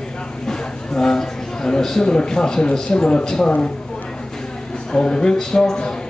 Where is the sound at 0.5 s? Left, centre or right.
Centre.